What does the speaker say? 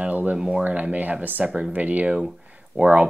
A little bit more, and I may have a separate video, or I'll